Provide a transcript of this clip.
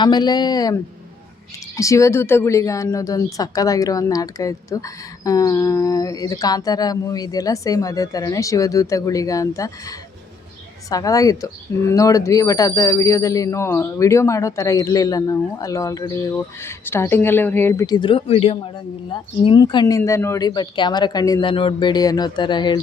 ಆಮೇಲೆ ಶಿವದೂತ ಗುಳಿಗ ಅನ್ನೋದೊಂದು ಸಖತ್ತಾಗಿರೋ ಒಂದು ನಾಟಕ ಇತ್ತು. ಇದು ಕಾಂತಾರ ಮೂವಿ ಇದೆಯಲ್ಲ, ಸೇಮ್ ಅದೇ ಥರನೇ ಶಿವದೂತ ಗುಳಿಗ ಅಂತ ಸಖತ್ತಾಗಿತ್ತು. ನೋಡಿದ್ವಿ. ಬಟ್ ಅದು ವಿಡಿಯೋದಲ್ಲಿ ವಿಡಿಯೋ ಮಾಡೋ ಥರ ಇರಲಿಲ್ಲ. ನಾವು ಅಲ್ಲಿ ಆಲ್ರೆಡಿ ಸ್ಟಾರ್ಟಿಂಗಲ್ಲೇ ಅವ್ರು ಹೇಳಿಬಿಟ್ಟಿದ್ರು, ವಿಡಿಯೋ ಮಾಡೋಂಗಿಲ್ಲ, ನಿಮ್ಮ ಕಣ್ಣಿಂದ ನೋಡಿ, ಬಟ್ ಕ್ಯಾಮರಾ ಕಣ್ಣಿಂದ ನೋಡಬೇಡಿ ಅನ್ನೋ ಥರ.